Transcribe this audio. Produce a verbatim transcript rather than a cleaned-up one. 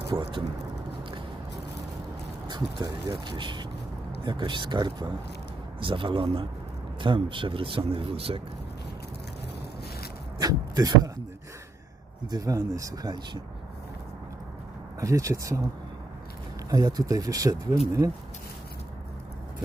Płotem. Tutaj jakieś, jakaś skarpa zawalona. Tam przewrócony wózek. Dywany. Dywany, słuchajcie. A wiecie co? A ja tutaj wyszedłem, nie?